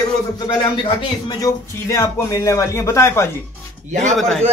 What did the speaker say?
देख लो, सबसे पहले हम दिखाते हैं इसमें जो चीजें आपको मिलने वाली हैं। बताएं पाजी, यहाँ पर जो